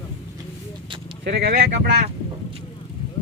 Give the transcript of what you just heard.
Sere gawe kapra.